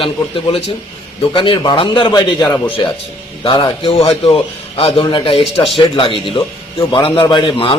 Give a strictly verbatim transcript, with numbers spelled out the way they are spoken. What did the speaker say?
করতে বলেছেন। দোকানের বারান্দার বাইরে যারা বসে আছে, তারা কেউ হয়তো আহ, ধরুন একটা এক্সট্রা শেড লাগিয়ে দিল, কেউ বারান্দার বাইরে মাল।